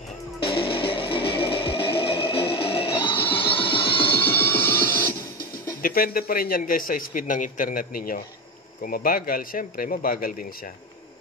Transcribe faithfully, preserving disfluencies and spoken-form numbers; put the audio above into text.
Depende pa rin yan guys sa speed ng internet ninyo. Kung mabagal, syempre mabagal din siya.